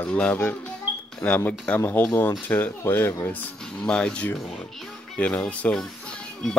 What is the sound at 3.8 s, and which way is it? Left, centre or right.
Speech, centre.